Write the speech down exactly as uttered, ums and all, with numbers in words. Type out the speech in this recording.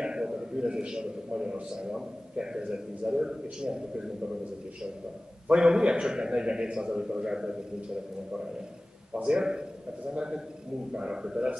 Voltak a bűnözési adatok Magyarországon kétezer-tíz előtt, és milyenek a közmunka bevezetése után. Vajon miért csökkent negyvenhét százalékkal az elkövetett bűncselekmények aránya? Azért, mert az embereket munkára kötelezték.